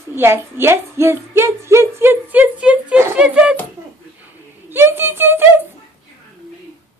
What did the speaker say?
Yes, yes, yes, yes, yes, yes, yes, yes, yes, yes, yes. Yes, yes, yes, yes.